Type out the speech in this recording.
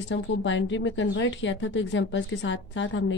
System को binary में convert किया था, तो एग्जांपल्स के साथ साथ हमने।